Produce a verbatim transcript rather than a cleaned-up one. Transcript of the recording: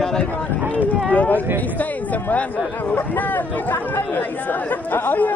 Are you staying somewhere? No, we're back home. Uh, are you?